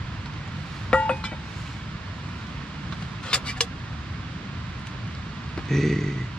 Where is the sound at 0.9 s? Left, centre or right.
Left.